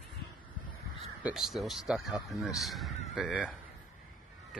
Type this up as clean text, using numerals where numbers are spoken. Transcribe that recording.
It's a bit still stuck up in this bit here.